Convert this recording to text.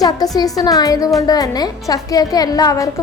ചക്ക സീസൺ ആയതുകൊണ്ട് തന്നെ ചക്കയൊക്കെ എല്ലാവർക്കും.